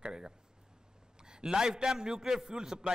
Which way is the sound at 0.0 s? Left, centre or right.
Centre.